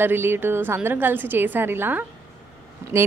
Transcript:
Relatives అందరం కలిసి చేశారు ఇలా. నేను.